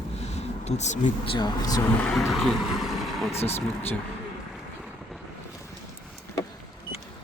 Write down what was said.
Тут сміття в цьому таке. Оце сміття.